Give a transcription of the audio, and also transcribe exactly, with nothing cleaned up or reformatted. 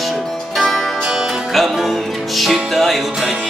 Кому читают они?